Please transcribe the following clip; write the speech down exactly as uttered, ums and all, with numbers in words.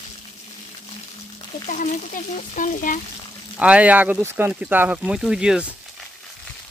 Porque tava muito tempo nos canos já. Aí a água dos canos que tava com muitos dias.